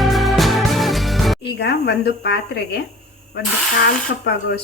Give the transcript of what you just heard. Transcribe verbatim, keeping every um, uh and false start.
ಈಗ ಒಂದು ಪಾತ್ರೆಗೆ ಒಂದು ಕಾಲು ಕಪ್ ಆಗುವಷ್ಟು.